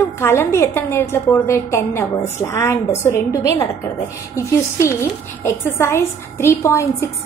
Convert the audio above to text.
கலந்து எத்தனை நேரத்தில் போகிறது? 10 ஹவர்ஸில். அண்ட் ஸோ ரெண்டுமே நடக்கிறது. If you see exercise 3.6.